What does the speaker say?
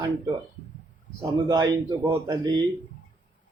అంటూ సముదాయించుకో తల్లి.